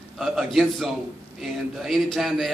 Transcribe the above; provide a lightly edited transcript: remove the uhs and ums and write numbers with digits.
against zone. And anytime they